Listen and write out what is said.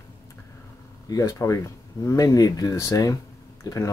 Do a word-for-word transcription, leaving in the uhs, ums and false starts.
You guys probably may need to do the same, depending on.